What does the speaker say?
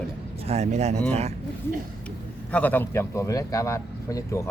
ใช่ไม่ได้นะจ๊ะ เขาก็ต้องเตรียมตัวไปเลยกาว่าพญาโจเขา